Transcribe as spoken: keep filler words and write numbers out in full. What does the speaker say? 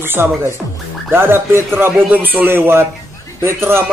Sama guys. Dada Petra Bobob so lewat. Petra.